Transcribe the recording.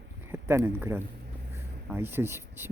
했다는 그런 2010.